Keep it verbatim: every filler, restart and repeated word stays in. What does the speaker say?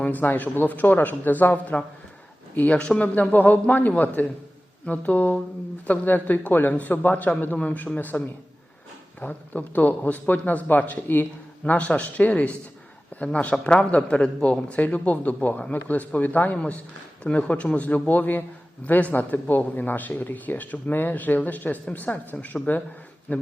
Він знає, що було вчора, що буде завтра. І якщо ми будемо Бога обманювати, ну то так буде, як той Коля, він все бачить, а ми думаємо, що ми самі. Так? Тобто Господь нас бачить. І наша щирість, наша правда перед Богом — це і любов до Бога. Ми коли сповідаємось, то ми хочемо з любові визнати Богові наші гріхи, щоб ми жили з чистим серцем, щоб не